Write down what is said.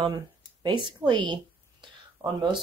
Basically, on most